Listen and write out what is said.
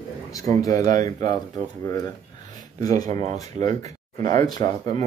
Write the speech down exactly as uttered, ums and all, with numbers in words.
Ze komt uh, daarin praten moet ook gebeuren. Dus dat is allemaal hartstikke leuk. We kunnen uitslapen.